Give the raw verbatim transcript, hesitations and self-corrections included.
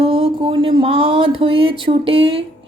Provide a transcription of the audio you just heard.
কোন মাধ হয়ে ছুটে।